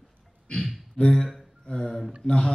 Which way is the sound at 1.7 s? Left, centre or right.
Left.